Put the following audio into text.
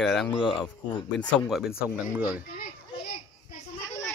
Là đang mưa ở khu vực bên sông, gọi bên sông đang mưa rồi.